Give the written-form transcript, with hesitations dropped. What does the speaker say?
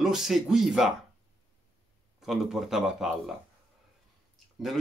Lo seguiva quando portava palla. Nello